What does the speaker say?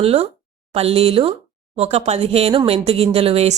పల్లీలు, ఒక 15 మెంతి గింజలు వేసి.